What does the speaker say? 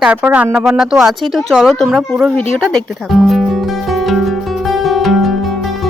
তারপর রান্না বান্না তো আছেই। তো চলো তোমরা পুরো ভিডিওটা দেখতে থাকো।